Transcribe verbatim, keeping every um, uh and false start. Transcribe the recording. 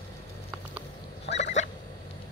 (no speech)